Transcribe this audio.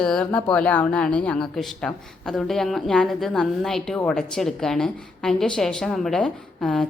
ചേർന്ന പോലെ ആവണതാണ് ഞങ്ങൾക്കിഷ്ടം. അതുകൊണ്ട് ഞാനിത് നന്നായിട്ട് ഉടച്ചെടുക്കുകയാണ്. അതിന്റെ ശേഷം നമ്മുടെ